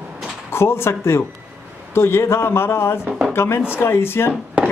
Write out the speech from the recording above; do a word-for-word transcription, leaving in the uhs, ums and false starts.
खोल सकते हो। तो ये था हमारा आज कमिंस का ई सी एम।